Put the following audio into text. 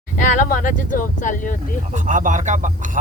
याला मनाची झोप चालली होती. हा बारका.